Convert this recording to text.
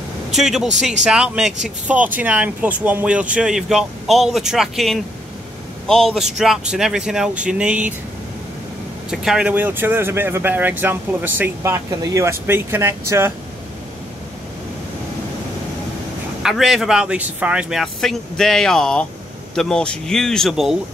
Two double seats out makes it 49 plus one wheelchair. You've got all the tracking, all the straps and everything else you need to carry the wheelchair. There's a bit of a better example of a seat back and the USB connector. I rave about these Safaris, mate. I think they are the most usable